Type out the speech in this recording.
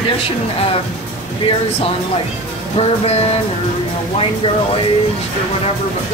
Tradition of beers on like bourbon or wine barrel aged or whatever, but.